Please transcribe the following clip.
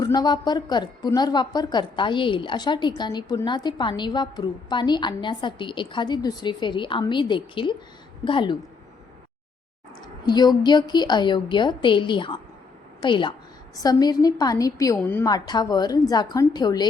पुनर्वापर करता येईल अशा ठिकाणी पुन्हा ते पाणी वापरू. पाणी आणण्यासाठी एखादी दुसरी फेरी आम्ही देखील घालू. योग्य की अयोग्य ते लिहा. पहिला, समीरने पाणी पिऊन माठावर झाकण ठेवले.